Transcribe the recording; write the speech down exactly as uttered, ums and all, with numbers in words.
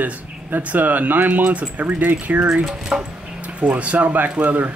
That's uh, nine months of everyday carry for the Saddleback leather.